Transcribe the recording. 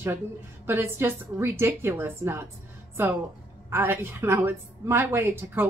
Shouldn't, but it's just ridiculous nuts. So you know, it's my way to cope.